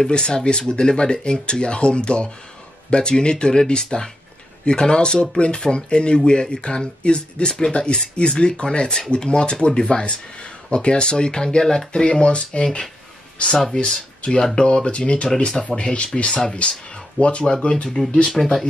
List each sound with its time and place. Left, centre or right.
0.0 s speech: centre
12.6 s speech: centre
13.7 s speech: left
15.2 s speech: centre
15.7 s speech: left